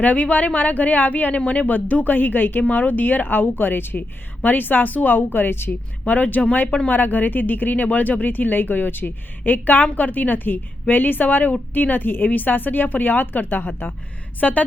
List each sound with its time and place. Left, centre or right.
0.0 s speech: left
6.1 s speech: left
14.4 s a woman's voice: left